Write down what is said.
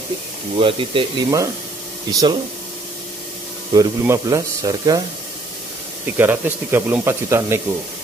2.5 diesel 2015, harga 334 juta nego.